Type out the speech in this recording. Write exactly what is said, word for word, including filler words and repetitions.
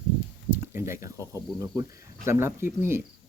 อย่างใดก็ขอขอบคุณขอบคุณสำหรับคลิปนี้